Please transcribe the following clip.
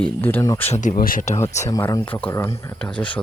দুইটা নকশা দিব, সেটা হচ্ছে মারণ প্রকরণ, একটা হচ্ছে।